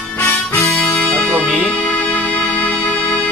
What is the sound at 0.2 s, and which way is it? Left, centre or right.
Music, left.